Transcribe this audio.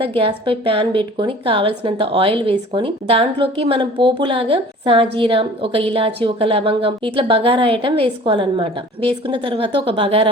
Gas పై pan పెట్టుకొని కావాల్సినంత oil వేసుకొని దాంట్లోకి మనం పోపులాగా సాజీరా, ఒక ఇలాచి, ఒక లవంగం ఇట్లా బగారా ఐటమ్ వేసుకోవాలన్నమాట. వేసుకున్న తర్వాత ఒక బగారా